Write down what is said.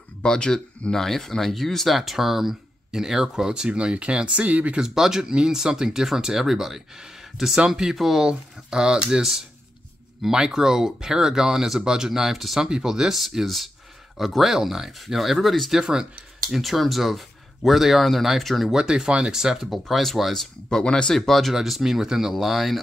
Budget knife, and I use that term in air quotes, even though you can't see, because budget means something different to everybody. To some people, this Micro Paragon is a budget knife. To some people, this is a grail knife. You know, everybody's different in terms of where they are in their knife journey, what they find acceptable price-wise. But when I say budget, I just mean within the line.